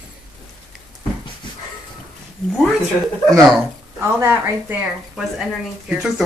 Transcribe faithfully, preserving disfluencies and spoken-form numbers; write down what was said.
What? No. All that right there was underneath your He took the